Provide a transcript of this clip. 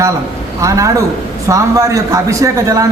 కాలం ఆనాడు స్వామివారి యొక్క అభిషేక జలాన్ని.